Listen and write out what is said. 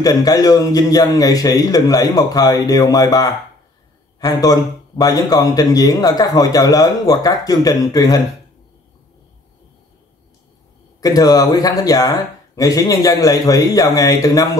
Trình cải lương vinh danh nghệ sĩ lừng lẫy một thời đều mời bà. Hàng tuần, bà vẫn còn trình diễn ở các hội chợ lớn hoặc các chương trình truyền hình. Kính thưa quý khán thính giả, nghệ sĩ nhân dân Lệ Thủy vào nghề từ năm.